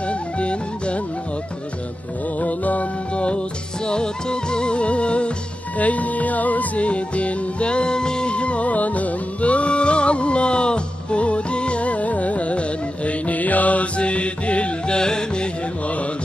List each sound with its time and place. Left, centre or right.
0.0 s music: left
2.4 s music: left
3.8 s music: left
5.8 s music: left
15.0 s music: centre